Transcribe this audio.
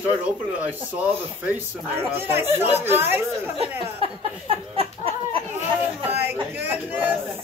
Started opening it, I saw the face in there, and I thought, I saw what is this? eyes coming out. Oh my goodness.